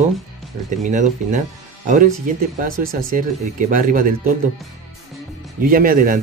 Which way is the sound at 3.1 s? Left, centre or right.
Right.